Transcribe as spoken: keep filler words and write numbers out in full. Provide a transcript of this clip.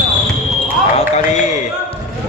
아, 까비.